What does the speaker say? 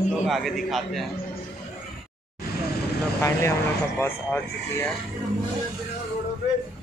लोग आगे दिखाते हैं। तो फाइनली हम लोग का बस आ चुकी है।